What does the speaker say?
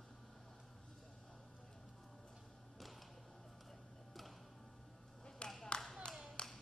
Good job, guys. Come on in.